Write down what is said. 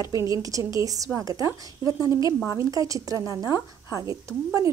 Indian ಕಿಚನ್ಗೆ ಸ್ವಾಗತ. ಇವತ್ತು ನಾನು ನಿಮಗೆ ಮಾವಿನಕಾಯಿ ಚಿತ್ರಾನ್ನನ ಹಾಗೆ ತುಂಬಾ.